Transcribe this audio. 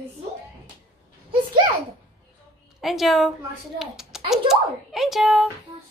It's good. Angel. Angel. Angel.